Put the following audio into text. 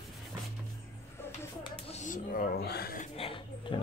So.